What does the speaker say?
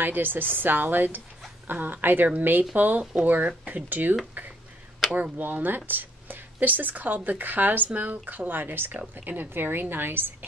Is a solid either maple or padauk or walnut. This is called the Cosmo Kaleidoscope in a very nice